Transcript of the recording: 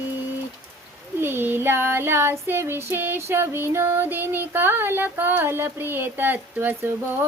ಲೀಲಾಲಾಸ್ಯ ವಿಶೇಷ ವಿನೋದಿನಿ ಕಾಲ ಕಾಲ ಪ್ರಿಯ ತತ್ವ.